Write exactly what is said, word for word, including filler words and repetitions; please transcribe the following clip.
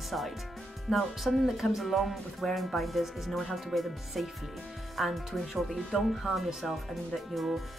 Side. Now, something that comes along with wearing binders is knowing how to wear them safely and to ensure that you don't harm yourself and that your